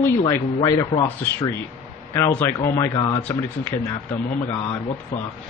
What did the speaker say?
Like right across the street. And I was like, oh my god, somebody's gonna kidnap them. Oh my god, what the fuck?